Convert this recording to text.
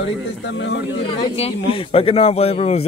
Ahorita está mejor T-Rex y Monster. ¿Por qué no van a poder pronunciar?